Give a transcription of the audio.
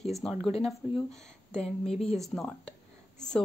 He is not good enough for you, then maybe he is not. So.